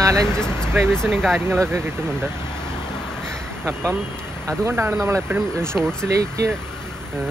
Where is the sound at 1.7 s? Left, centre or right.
Right.